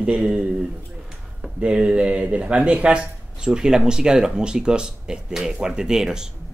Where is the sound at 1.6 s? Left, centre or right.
Centre.